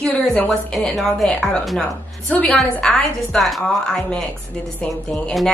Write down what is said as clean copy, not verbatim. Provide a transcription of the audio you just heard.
Computers and what's in it and all that, I don't know. To be honest, I just thought all iMacs did the same thing, and